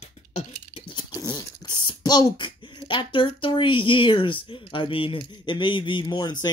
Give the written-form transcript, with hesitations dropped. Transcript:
Spoke after 3 years. I mean, it may be more insane.